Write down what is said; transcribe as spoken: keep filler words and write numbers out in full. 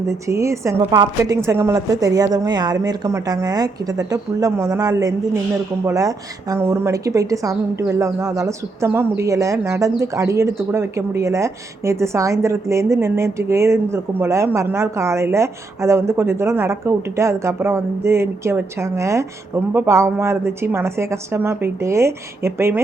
இருந்துச்சு. செங்க bob cutting செங்கமலத்தை தெரியாதவங்க யாருமே இருக்க மாட்டாங்க. கிட்டத்தட்ட புள்ள மொதல் நாள்லேருந்து நின்று இருக்கும் போல். நாங்கள் ஒரு மணிக்கு போயிட்டு சாமி கும்பிட்டு வெளில வந்தோம். அதால் சுத்தமாக முடியலை, நடந்து அடியெடுத்து கூட வைக்க முடியலை. நேற்று சாயந்தரத்துலேருந்து நின்றுட்டுக்கே இருந்திருக்கும் போல். மறுநாள் காலையில் அதை வந்து கொஞ்சம் தூரம் நடக்க விட்டுட்டு அதுக்கப்புறம் வந்து நிற்க வச்சாங்க. ரொம்ப பாவமாக இருந்துச்சு, மனசே கஷ்டமாக போயிட்டு. எப்பயுமே.